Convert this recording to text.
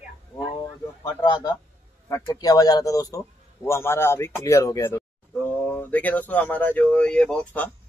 वो जो फट रहा था, कट कट की आवाज आ रहा था दोस्तों, वो हमारा अभी क्लियर हो गया दोस्तों। तो देखिए दोस्तों, हमारा जो ये बॉक्स था।